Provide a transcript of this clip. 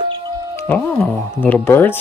Oh, little birds.